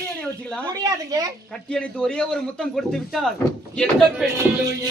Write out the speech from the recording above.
வச்சுக்கலாம். முடியாதுங்க. கட்டி அணைத்து ஒரே ஒரு முத்தம் கொடுத்து விட்டால் எந்த பெண்ணிலும்.